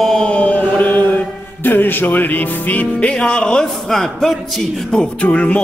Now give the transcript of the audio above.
De jolies filles et un refrain petit pour tout le monde.